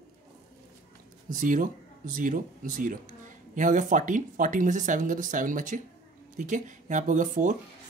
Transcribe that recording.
0 0 0। यहाँ हो गया 14, 14 में से 7 का तो 7 बचे, ठीक है। यहाँ पे हो गया 4।